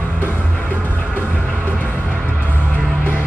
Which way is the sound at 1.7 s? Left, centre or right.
Left.